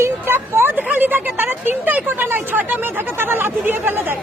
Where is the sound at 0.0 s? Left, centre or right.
Right.